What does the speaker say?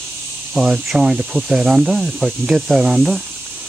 By trying to put that under, if I can get that under.